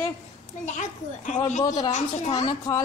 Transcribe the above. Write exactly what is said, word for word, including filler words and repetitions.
और बहुत आराम से खाना खा।